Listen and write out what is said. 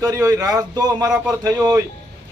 કરી હોય, રાજદો અમારા પર થયો હોય.